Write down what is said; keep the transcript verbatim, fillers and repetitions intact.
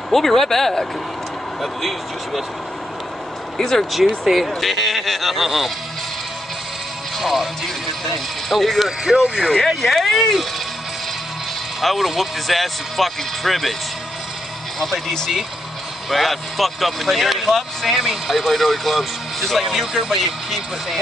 We'll be right back. These juicy ones. These are juicy. Damn. Oh, dude, good thing. Oh. He's gonna kill you. Yeah, yay! I would have whooped his ass in fucking cribbage. Wanna play D C? But I got fucked up in the Play Dirty end. Clubs, Sammy. How you play Dirty Clubs? Just like euchre, but you keep it.